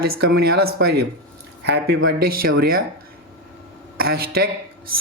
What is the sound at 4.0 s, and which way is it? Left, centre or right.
Speech, right.